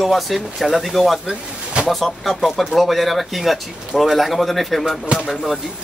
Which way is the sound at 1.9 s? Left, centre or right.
Centre.